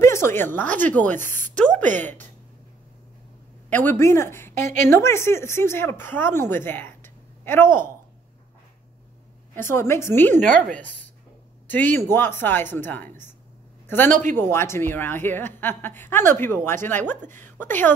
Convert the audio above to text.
Being so illogical and stupid. And we're being, and nobody seems to have a problem with that at all. And so it makes me nervous to even go outside sometimes. Because I know people are watching me around here. I know people are watching like, what the hell